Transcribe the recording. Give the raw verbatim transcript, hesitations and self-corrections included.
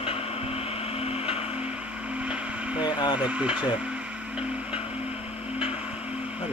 Where are the creature? What